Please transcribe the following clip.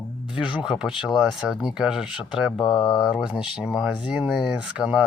Движуха почалася. Одні кажуть, що треба рознічні магазини.